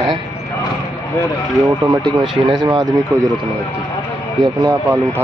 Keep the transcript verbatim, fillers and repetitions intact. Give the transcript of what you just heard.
है। ये automatic machine है, इसमें आदमी कोई ज़रूरत नहीं होती, ये अपने आप आलू उठा।